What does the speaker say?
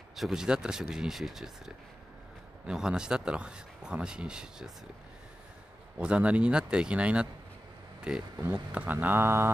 食事だったら食事に集中する、ね、お話だったらお話に集中する。おざなりになってはいけないなって思ったかな。